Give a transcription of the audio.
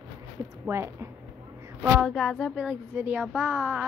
It's wet. Well, guys, I hope you liked this video. Bye!